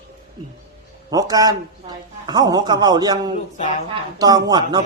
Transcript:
หกการเฮาหกกะเว้าเรื่อง ลูกสาวค่ะ ต่องวดเนาะ